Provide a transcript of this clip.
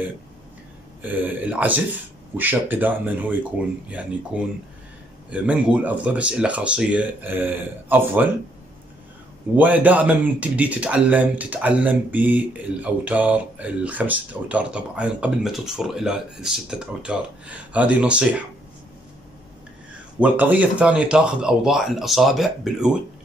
العزف، والشرقي دائما هو يكون ما نقول أفضل، بس له خاصية أفضل. ودائما من تبدي تتعلم بالاوتار الخمسة اوتار طبعا قبل ما تطفر إلى الستة اوتار، هذه نصيحة. والقضية الثانية تاخذ أوضاع الأصابع بالعود.